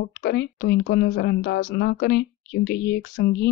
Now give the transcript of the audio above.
करें तो इनको नज़रअंदाज ना करें, क्योंकि ये एक संगीन।